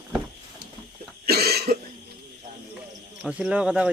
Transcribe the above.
ওসির লগে কথা।